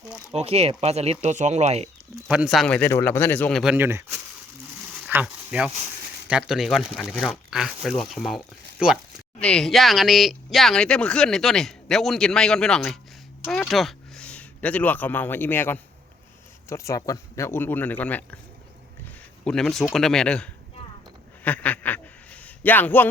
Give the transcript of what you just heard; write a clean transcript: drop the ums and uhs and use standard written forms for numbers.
โอเค ปลาสลิดตัว 200 เพิ่นสั่งไว้แต่โดนแล้ว บ่ทันได้ส่งให้เพิ่นอยู่นี่ เอา เดี๋ยวจัดตัวนี้ก่อน อันนี้พี่น้อง อ่ะ ไปลวกข้าวเม่า จวด นี่ ย่างอันนี้ ย่างอันนี้แต่มื้อคืนนี่ตัวนี้ เดี๋ยวอุ่นกินใหม่ก่อนพี่น้องนี่ ป๊าดโธ่ เดี๋ยวสิลวกข้าวเม่าให้อีแม่ก่อน ทดสอบก่อน เดี๋ยวอุ่นๆ อันนี้ก่อนแม่ อุ่นให้มันสุกก่อนเด้อแม่เด้อ ย่างพวง